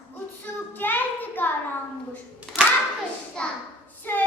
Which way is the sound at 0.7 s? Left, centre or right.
Left.